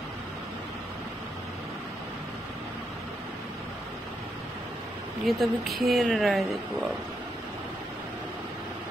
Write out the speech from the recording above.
ये तो अभी खेल रहा है, देखो अब।